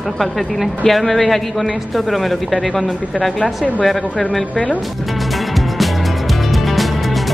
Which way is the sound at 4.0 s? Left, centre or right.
Left.